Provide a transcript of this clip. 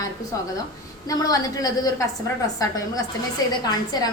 എല്ലാവർക്കും സ്വാഗതം. നമ്മൾ വന്നിട്ടുള്ളത് ഒരു കസ്റ്റമർ ഡ്രസ്സാട്ടോ. നമ്മൾ കസ്റ്റമൈസ് ചെയ്ത് കാണിച്ചു തരാൻ.